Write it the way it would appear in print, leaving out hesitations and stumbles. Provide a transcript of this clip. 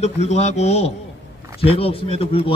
불구하고 죄가 없음에도 불구하고.